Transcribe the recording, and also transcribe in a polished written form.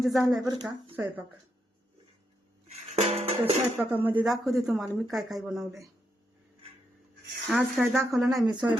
झालाय बरं का स्वयंपाक. तर स्वयंपाकामध्ये दाखवते तुम्हाला मी काय काय बनवलंय. आज काय दाखवलं नाही मी.